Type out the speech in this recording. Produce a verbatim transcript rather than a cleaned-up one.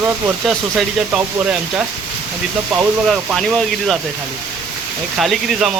वरच्या सोसायटीच्या टॉपवर आहे आमच्या आणि तिथनं पाऊस बघा, पाणी बघा किती जात आहे खाली आणि खाली किती जमा.